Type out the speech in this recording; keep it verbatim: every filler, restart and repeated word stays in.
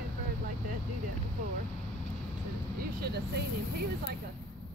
A bird like that do that before. You should have seen him. He was like a